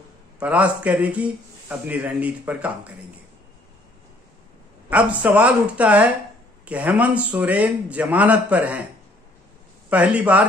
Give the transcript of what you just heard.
परास्त करने की अपनी रणनीति पर काम करेंगे। अब सवाल उठता है कि हेमंत सोरेन जमानत पर हैं, पहली बार।